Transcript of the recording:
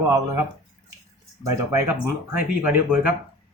ก็เอานะครับ ใบต่อไปครับผมให้พี่ฟาเดียวเปิดครับ